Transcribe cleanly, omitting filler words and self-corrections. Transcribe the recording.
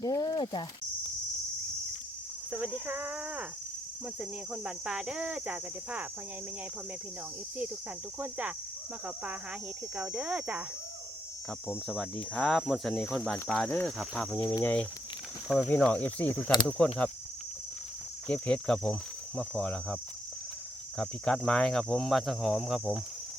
เด้อจ้ะ สวัสดีค่ะ มนต์เสน่ห์คนบ้านป่าเด้อจ้ะกะเดภาพ่อใหญ่แม่ใหญ่พ่อแม่พี่น้อง FC ทุกท่านทุกคนจ้ะมาเข้าป่าหาเห็ดคือเก่าเด้อจ้ะ ครับผมสวัสดีครับมนต์เสน่ห์คนบ้านป่าเด้อครับพาพ่อใหญ่แม่ใหญ่พ่อแม่พี่น้อง FC ทุกท่านทุกคนครับ เก็บเห็ดครับผมมาพอแล้วครับ ครับพิกัดไม้ครับผมบ้านสังหอมครับผม